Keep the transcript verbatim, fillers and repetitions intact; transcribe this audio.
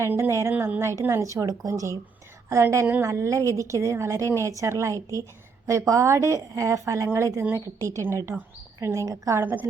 രണ്ട് നേരം നന്നായിട്ട് നനച്ചു കൊടുക്കുകയും ചെയ്യും. അതുകൊണ്ട് തന്നെ നല്ല രീതിക്ക് ഇത് വളരെ നാച്ചുറലായിട്ട് ഒരുപാട് ഫലങ്ങൾ ഇതിൽ നിന്ന് കിട്ടിയിട്ടുണ്ട് കേട്ടോ. നിങ്ങൾക്ക് കാണുമ്പോൾ തന്നെ.